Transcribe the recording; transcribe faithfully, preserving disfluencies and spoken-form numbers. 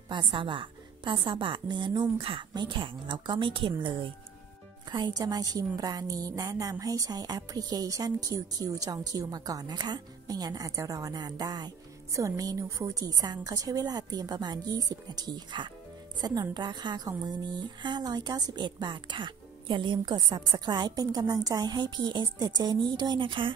ปลาซาบะ ปลาซาบะเนื้อนุ่มค่ะ ไม่แข็งแล้วก็ไม่เค็มเลย ใครจะมาชิมร้านนี้แนะนำให้ใช้แอปพลิเคชัน คิว คิว จองคิวมาก่อนนะคะ ไม่งั้นอาจจะรอนานได้ ส่วนเมนูฟูจิซังเขาใช้เวลาเตรียมประมาณ ยี่สิบ นาทีค่ะ สนนราคาของมื้อนี้ ห้าร้อยเก้าสิบเอ็ด บาทค่ะ อย่าลืมกด subscribe เป็นกำลังใจให้ พี เอส The Journey ด้วยนะคะ